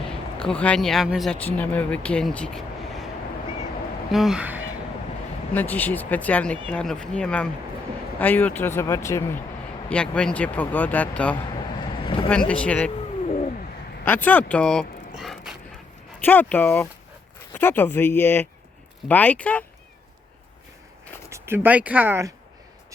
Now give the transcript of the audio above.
Kochani, a my zaczynamy weekendzik. No, na dzisiaj specjalnych planów nie mam, a jutro zobaczymy, jak będzie pogoda, to będę się lepiej. A co to? Co to? Kto to wyje? Bajka? Czy bajka?